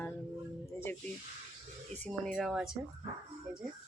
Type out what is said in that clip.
এই যে পিসিমণিরাও আছে, এই যে।